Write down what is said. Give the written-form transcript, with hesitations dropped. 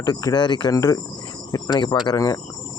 கிடாரி கன்று விற்பனைக்கு பார்க்குறேங்க.